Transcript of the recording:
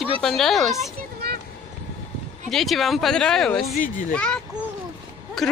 Тебе понравилось? Дети, вам понравилось? Увидели.